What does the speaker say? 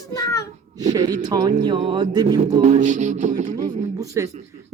Şeytan ya. Demin bağırışını duydunuz mu bu ses?